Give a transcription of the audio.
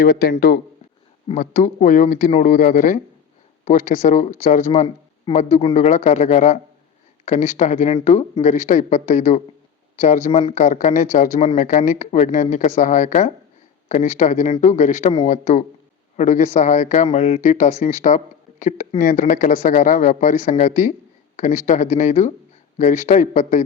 58. ಮತ್ತು ವಯೋಮಿತಿ ನೋಡುವುದಾದರೆ, ಪೋಸ್ಟ್ ಹೆಸರು ಚಾರ್ಜ್ಮನ್, ಮದ್ದುಗುಂಡುಗಳ ಕಾರ್ಯಾಗಾರ, ಕನಿಷ್ಠ 18, ಗರಿಷ್ಠ 25. ಚಾರ್ಜ್ಮನ್ ಕಾರ್ಖಾನೆ, ಚಾರ್ಜ್ಮನ್ ಮೆಕ್ಯಾನಿಕ್, ವೈಜ್ಞಾನಿಕ ಸಹಾಯಕ, ಕನಿಷ್ಠ 18, ಗರಿಷ್ಠ 30. ಅಡುಗೆ ಸಹಾಯಕ, multi tasking staff, kit ನಿಯಂತ್ರಣ ಕೆಲಸಗಾರ, ವ್ಯಾಪಾರಿ ಸಂಗಾತಿ, ಕನಿಷ್ಠ 15, ಗರಿಷ್ಠ 25.